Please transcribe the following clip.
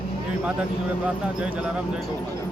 એવી માતાજી જોડે પ્રાર્થના. જય જલારામ, જય ગૌ માતા.